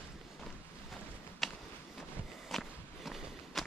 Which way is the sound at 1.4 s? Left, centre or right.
Centre.